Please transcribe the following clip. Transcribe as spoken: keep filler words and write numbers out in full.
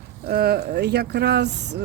Е, якраз.